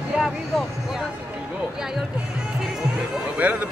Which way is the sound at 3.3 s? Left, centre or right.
Centre.